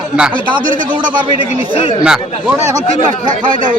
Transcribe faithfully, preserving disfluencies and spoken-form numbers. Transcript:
না। খালি দাঁত ধরে গরুটা পারবে, এটা কি নিশ্চিত? না। গরুটা এখন তিন মাস খা- খাওয়াইতে হবে।